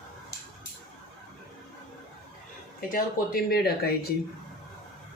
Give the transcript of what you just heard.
त्याच्यावर कोथिंबीर टाकायची.